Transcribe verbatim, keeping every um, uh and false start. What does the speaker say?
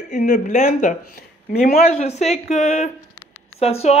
Une blende. Mais moi, je sais que ça sera.